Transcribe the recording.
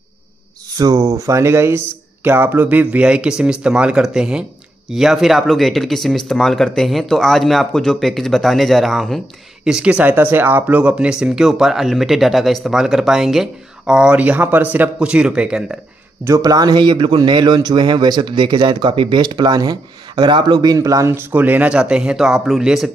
So finally guys, क्या आप लोग भी VI की सिम इस्तेमाल करते हैं या फिर आप लोग एयरटेल की सिम इस्तेमाल करते हैं? तो आज मैं आपको जो पैकेज बताने जा रहा हूं इसकी सहायता से आप लोग अपने सिम के ऊपर अनलिमिटेड डाटा का इस्तेमाल कर पाएंगे और यहाँ पर सिर्फ कुछ ही रुपए के अंदर। जो प्लान है ये बिल्कुल नए लॉन्च हुए हैं, वैसे तो देखे जाए तो काफ़ी बेस्ट प्लान है। अगर आप लोग भी इन प्लान्स को लेना चाहते हैं तो आप लोग ले सकते।